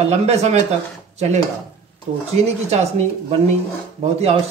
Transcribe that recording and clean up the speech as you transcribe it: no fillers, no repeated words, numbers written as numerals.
लंबे समय तक चलेगा। तो चीनी की चाशनी बननी बहुत ही आवश्यक।